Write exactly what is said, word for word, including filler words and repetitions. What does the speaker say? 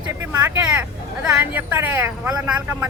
చెప్పి మాకే అదే ఆయన చెప్తాడే వాళ్ళ నాలుక.